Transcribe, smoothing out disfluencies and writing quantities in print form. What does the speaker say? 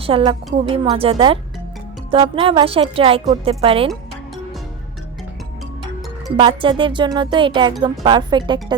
মাশাআল্লাহ খুবই মজাদার। তো আপনারা বাসায় ট্রাই করতে পারেন। বাচ্চাদের জন্য তো এটা একদম পারফেক্ট একটা।